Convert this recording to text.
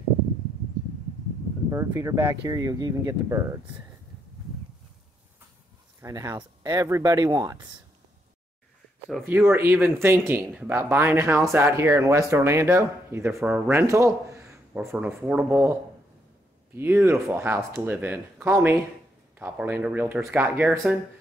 The bird feeder back here, you'll even get the birds. Kind of house everybody wants. So if you are even thinking about buying a house out here in West Orlando, either for a rental or for an affordable, beautiful house to live in, call me, Top Orlando Realtor Scott Garrison.